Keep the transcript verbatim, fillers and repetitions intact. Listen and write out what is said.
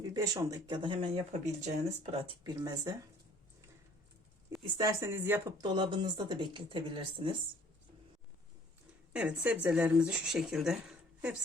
Bir beş on dakikada hemen yapabileceğiniz pratik bir meze. İsterseniz yapıp dolabınızda da bekletebilirsiniz. Evet, sebzelerimizi şu şekilde hepsini